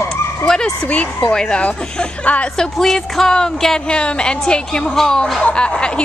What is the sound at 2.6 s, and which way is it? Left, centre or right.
A woman's voice, centre.